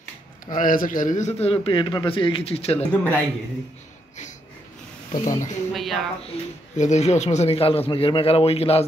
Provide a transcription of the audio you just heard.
हाँ, ऐसा कह रही थी तेरे पेट में वैसे एक ही चीज़ चले। तो मलाई है। पता ना भैया। ये देखिए उसमें से निकाल, उसमें गिर, मैं कह रहा वही गिलास।